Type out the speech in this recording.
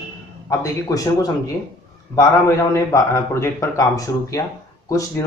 अब देखिए क्वेश्चन को समझिए। 12 महिलाओं ने प्रोजेक्ट पर काम शुरू किया। कुछ दिनों।